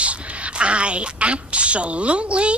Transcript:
I absolutely.